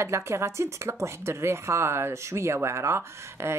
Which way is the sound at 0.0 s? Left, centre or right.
Right.